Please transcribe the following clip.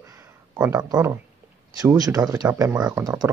Kontaktor suhu sudah tercapai, maka kontaktor